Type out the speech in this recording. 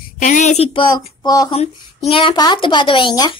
கன ஆசிட் போகும். நீங்கள் பார்த்து பார்த்து வைங்க.